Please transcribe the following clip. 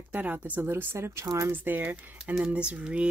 Check that out. There's a little set of charms there, and then this really